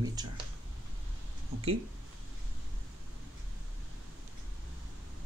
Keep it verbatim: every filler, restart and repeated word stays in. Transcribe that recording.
Meter. Okay.